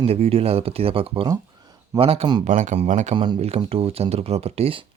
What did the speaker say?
இந்த வீடியோவில் அதை பற்றி தான் பார்க்க போகிறோம். வணக்கம் வணக்கம் வணக்கம் and welcome to Chandru properties.